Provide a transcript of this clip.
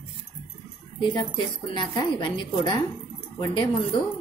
Peel off చేసుకున్నాక ఇవన్నీ కూడా వండే ముందు.